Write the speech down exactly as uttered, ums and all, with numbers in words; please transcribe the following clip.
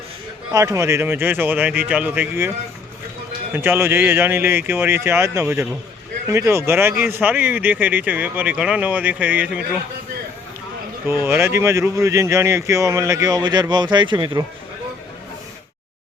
આઠમાંથી તમે જોઈ શકો છો, અહીંથી ચાલુ થઈ ગયું છે. અને ચાલો જઈએ, જાણી લઈએ કેવા રહી છે આજના બજારમાં. મિત્રો, ગરાગી સારી એવી દેખાઈ રહી છે, વેપારી ઘણા નવા દેખાઈ રહ્યા છે મિત્રો. તો હરાજીમાં જ રૂબરૂ જઈને જાણીએ કેવા માલના કેવા બજાર ભાવ થાય છે મિત્રો.